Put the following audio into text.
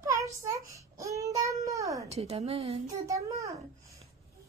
Person in the moon. To the moon. To the moon.